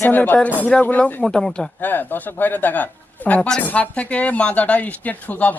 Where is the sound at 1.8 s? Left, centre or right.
Left.